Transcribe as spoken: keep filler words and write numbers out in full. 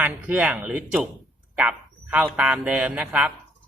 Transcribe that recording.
มันเครื่องหรือจุกกลับเข้าตามเดิมนะครับ